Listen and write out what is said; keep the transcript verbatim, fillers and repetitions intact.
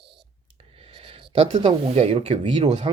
따뜻한 공기가 이렇게 위로 상.